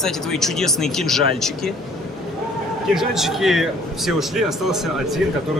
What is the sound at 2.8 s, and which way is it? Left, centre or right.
A man's voice, centre.